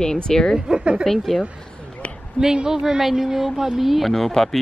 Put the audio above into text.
Games here. Well, thank you. Thankful for my new little puppy. My new little puppy.